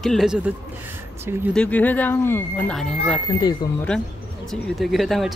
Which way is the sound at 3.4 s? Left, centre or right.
Centre.